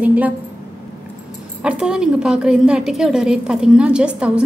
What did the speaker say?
சரிங்களா? அடுத்ததாக நீங்கள் பார்க்குற இந்த அட்டிகையோட ரேட் பார்த்தீங்கன்னா ஜஸ்ட் 1000.